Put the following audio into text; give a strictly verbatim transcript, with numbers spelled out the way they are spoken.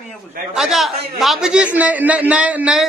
अच्छा भाभी जी, इस नए नए नए नए।